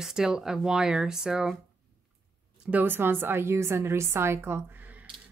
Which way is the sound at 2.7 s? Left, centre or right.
Right.